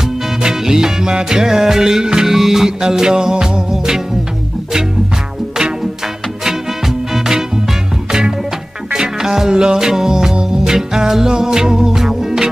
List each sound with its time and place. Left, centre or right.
0.4 s music: centre
6.4 s swing music: centre
8.9 s music: centre